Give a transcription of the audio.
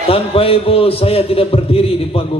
Tanpa Ibu saya tidak berdiri di panggung.